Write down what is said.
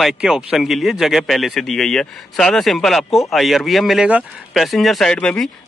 Mic के option के लिए जगह पहले से दी गई है। सादा सिंपल आपको IRVM मिलेगा। पैसेंजर साइड में भी।